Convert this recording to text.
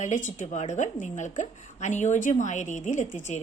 നിങ്ങളുടെ ചുറ്റുപാടുകൾ നിങ്ങൾക്ക് അനുയോജ്യമായ രീതിയിൽ എത്തിച്ചേരും.